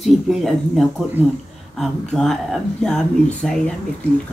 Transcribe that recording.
Sweep in, no cut none. I go down mill side and make liquor.